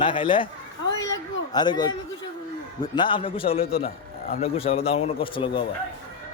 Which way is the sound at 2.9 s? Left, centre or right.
Centre.